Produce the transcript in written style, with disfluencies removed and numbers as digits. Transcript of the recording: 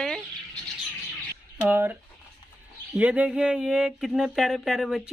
और ये देखिए, ये कितने प्यारे प्यारे बच्चे।